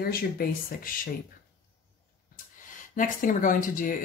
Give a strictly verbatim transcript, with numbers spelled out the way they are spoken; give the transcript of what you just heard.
There's your basic shape. Next thing we're going to do